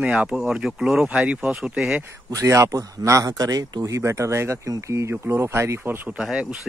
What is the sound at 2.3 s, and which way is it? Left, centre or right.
Speech, right.